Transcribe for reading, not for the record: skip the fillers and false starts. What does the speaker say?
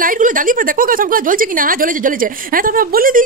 লাইটগুলো জ্বালিয়ে পরে দেখো সবগুলো জ্বলছে কিনা। হ্যাঁ জ্বলেছে জ্বলেছে। হ্যাঁ তারপর বলে দিই।